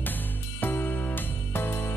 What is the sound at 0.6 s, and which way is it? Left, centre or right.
Music, left.